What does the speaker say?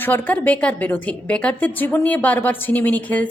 সরকার বেকার বিরোধী, বেকারদের জীবন নিয়ে বারবার ছিনিমিনি খেলছে।